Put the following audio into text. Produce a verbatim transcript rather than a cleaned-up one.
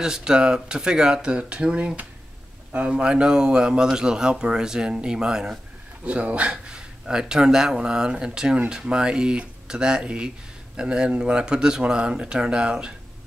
Just uh, to figure out the tuning, um, I know uh, Mother's Little Helper is in E minor, so I turned that one on and tuned my E to that E, and then when I put this one on, it turned out.